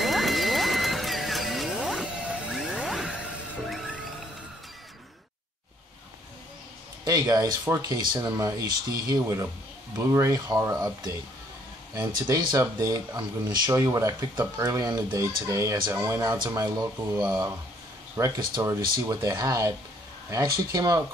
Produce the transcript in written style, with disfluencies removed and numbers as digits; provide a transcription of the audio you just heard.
Hey guys, 4K Cinema HD here with a Blu-ray horror update. And today's update, I'm going to show you what I picked up earlier in the day today as I went out to my local record store to see what they had. I actually came out